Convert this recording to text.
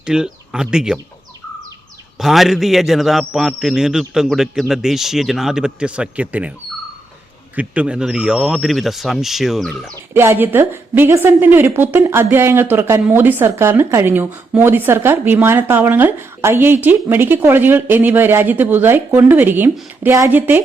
അധികം ഭാരതീയ ജനതാ പാർട്ടി നേതൃത്വം കൊടുക്കുന്ന ദേശീയ ജനാധിപത്യ സഖ്യത്തിന് കിട്ടും എന്നതിന് യാതൊരുവിധ സംശയവുമില്ല. രാജ്യത്ത് വികസനത്തിന്റെ ഒരു പുത്തൻ അധ്യായങ്ങൾ തുറക്കാൻ മോദി സർക്കാരിന് കഴിഞ്ഞു. മോദി സർക്കാർ വിമാനത്താവളങ്ങൾ, IIT, medical കോളേജുകൾ എന്നിവ രാജ്യത്ത് പുതുതായി കൊണ്ടുവരികയും രാജ്യത്തെ